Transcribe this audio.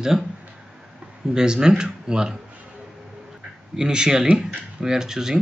The basement wall. Initially we are choosing.